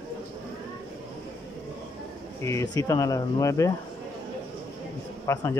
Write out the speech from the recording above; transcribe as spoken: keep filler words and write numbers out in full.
Y citan a las nueve. Pasan ya.